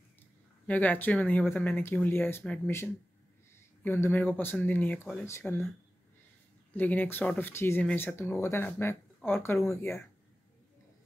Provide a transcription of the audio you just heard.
मेरे को एक्चुअली में नहीं पता मैंने क्यों लिया इसमें एडमिशन, इवन तो मेरे को पसंद ही नहीं है कॉलेज करना, लेकिन एक सॉर्ट ऑफ चीज़ है मेरे साथ, तुम लोग पता है ना, अब मैं और करूँगा क्या।